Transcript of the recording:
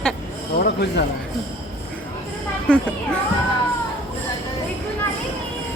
एवढा खुश झाला.